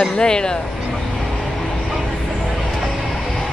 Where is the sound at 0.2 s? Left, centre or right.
Centre.